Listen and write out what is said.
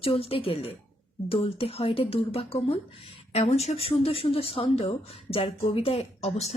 চলতে গেলে দোলতে হয় রে দুর্বা কোমল, এমন সব সুন্দর সুন্দর ছন্দ যার কবিতায় অবস্থান।